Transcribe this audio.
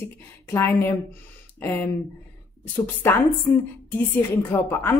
Kleine Substanzen, die sich im Körper